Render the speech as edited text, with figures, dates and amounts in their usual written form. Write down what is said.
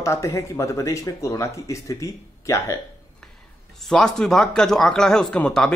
बताते हैं कि मध्य प्रदेश में कोरोना की स्थिति क्या है। स्वास्थ्य विभाग का जो आंकड़ा है उसके मुताबिक।